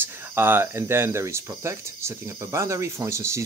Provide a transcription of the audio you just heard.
And then there is protect, setting up a boundary. For instance,